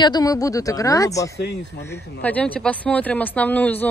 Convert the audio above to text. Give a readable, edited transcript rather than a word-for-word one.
Я думаю, будут играть. Да, ну, на бассейне, смотрите. Пойдемте посмотрим основную зону.